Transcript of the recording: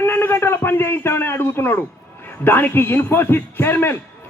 12 గంటల పని చేయించామని అడుగుతున్నాడు. దానికి ఇన్ఫోసిస్ చైర్మన్